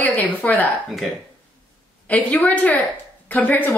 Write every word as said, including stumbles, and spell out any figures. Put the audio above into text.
Okay, before that. Okay. If you were to compare to